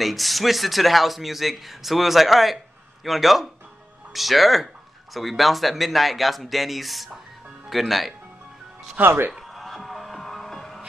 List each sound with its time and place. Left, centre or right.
0.0 s speech: centre
9.0 s speech: right
9.5 s music: centre